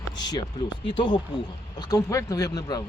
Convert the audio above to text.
Ще плюс. І того плуга. Комплектно я б не брав.